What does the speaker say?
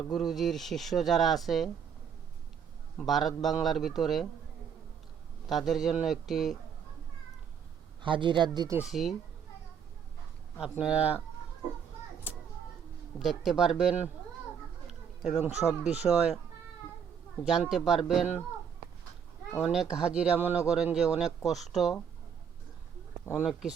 গুরুজির শিষ্য যারা আছে ভারত বাংলার ভিতরে, তাদের জন্য একটি হাজিরা দিতেছি। আপনারা দেখতে পারবেন এবং সব বিষয় জানতে পারবেন। অনেক হাজিরা মনে করেন যে অনেক কষ্ট, অনেক কিছু।